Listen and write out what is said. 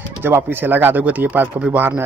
जब आप इसे लगा दोगे तो ये पाइप कभी बाहर नहीं।